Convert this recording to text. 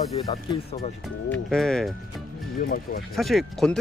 낮게 있어가지고 네. 위험할 것 같아요. 사실.